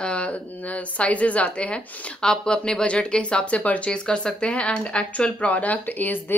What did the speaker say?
Sizes आते हैं, आप अपने बजट के हिसाब से परचेज कर सकते हैं। And actual product is this.